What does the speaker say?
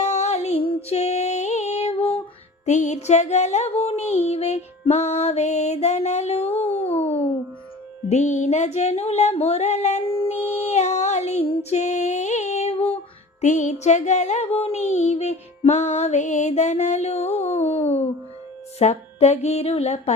ఆలించేవు, తీర్చగలవు నీవే మా వేదనలు. దీనజనుల మొరలన్నీ ఆలించేవు, తీర్చగలవు నీవే మా వేదనలు. సప్తగిరుల.